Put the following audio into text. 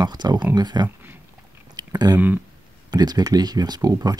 Nachts auch ungefähr. Und jetzt wirklich, wir haben es beobachtet.